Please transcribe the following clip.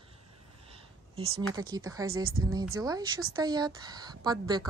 Здесь у меня какие-то хозяйственные дела еще стоят. Под деком.